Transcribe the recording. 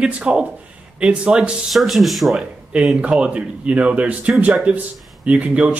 It's called. It's like search and destroy in Call of Duty. You know, there's two objectives. You can go